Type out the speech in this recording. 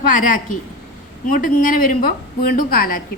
അപ്പോൾ അരാക്കി, ഇങ്ങോട്ട് ഇങ്ങനെ വരുമ്പോൾ വീണ്ടും കാലാക്കി.